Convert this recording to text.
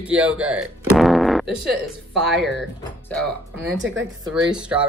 Yogurt. This shit is fire. So I'm gonna take like 3 strawberries.